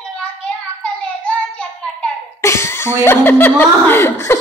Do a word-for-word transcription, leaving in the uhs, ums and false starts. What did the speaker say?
నాకేం అక్కర్లేదు అని చెప్పమంటాడు. ఓయమ్మా.